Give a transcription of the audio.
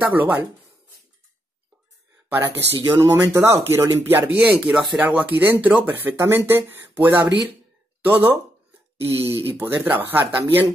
Global, para que si yo en un momento dado quiero limpiar bien, quiero hacer algo aquí dentro perfectamente, pueda abrir todo y poder trabajar. También.